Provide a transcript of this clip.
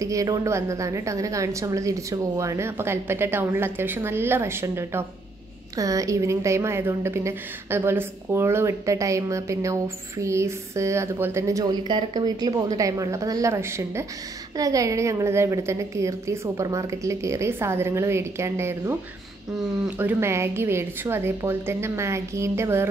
കേടുകൊണ്ട് വന്നതാണ് കേട്ടോ. അങ്ങനെ കാണിച്ച് നമ്മൾ തിരിച്ചു പോവുകയാണ്. അപ്പോൾ കൽപ്പറ്റ ടൗണിൽ അത്യാവശ്യം നല്ല റഷ് ഉണ്ട് കേട്ടോ. ഈവനിങ് ടൈം ആയതുകൊണ്ട്, പിന്നെ അതുപോലെ സ്കൂൾ വിട്ട ടൈം, പിന്നെ ഓഫീസ്, അതുപോലെ തന്നെ ജോലിക്കാരൊക്കെ വീട്ടിൽ പോകുന്ന ടൈമാണല്ലോ. അപ്പോൾ നല്ല റഷ് ഉണ്ട്. അത് കഴിഞ്ഞിട്ട് ഞങ്ങളിതാ ഇവിടെ തന്നെ കീർത്തി സൂപ്പർ മാർക്കറ്റിൽ കയറി സാധനങ്ങൾ മേടിക്കാനുണ്ടായിരുന്നു. ഒരു മാഗി മേടിച്ചു. അതേപോലെ തന്നെ മാഗീന്റെ വേറെ